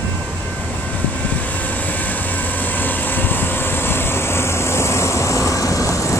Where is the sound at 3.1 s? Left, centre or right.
Left.